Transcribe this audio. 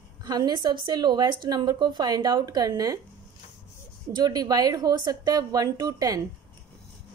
हमने सबसे lowest number को फाइंड आउट करना है जो डिवाइड हो सकता है 1 to 10।